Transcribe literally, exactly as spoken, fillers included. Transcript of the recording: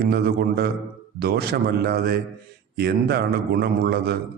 കൊണ്ട് ദോഷമല്ലാതെ എന്താണ് ഗുണമുള്ളത്?